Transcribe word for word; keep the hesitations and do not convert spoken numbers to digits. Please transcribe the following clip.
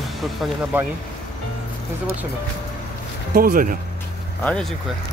Plutwanie na bani. No i zobaczymy. Powodzenia. A nie, dziękuję.